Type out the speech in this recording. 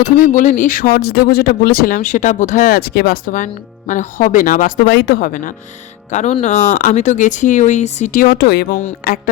প্রথমেই বলে নিই, শর্টস দেবো যেটা বলেছিলাম সেটা বোধহয় আজকে বাস্তবায়ন মানে হবে না, বাস্তবায়িত হবে না। কারণ আমি তো গেছি ওই সিটি অটো এবং একটা